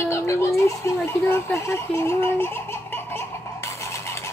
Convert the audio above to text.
Like you don't have to happy life.